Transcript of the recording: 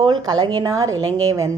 கலங்கினார் இலங்கை.